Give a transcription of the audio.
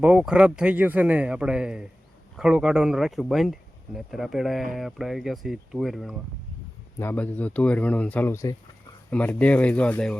બહુ ખરાબ થઈ ગયું છે ને આપણે ખડું કાઢવાનું રાખ્યું બંધ. અને અત્યારે આપણે આવી ગયા છીએ તુવેર વીણવા. ને આ બાજુ તો તુવેર વીણવાનું ચાલુ છે. અમારે દેવાઈ જોવા જ આવ્યો.